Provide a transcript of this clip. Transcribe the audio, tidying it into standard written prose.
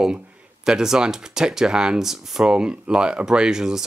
They're designed to protect your hands from like abrasions.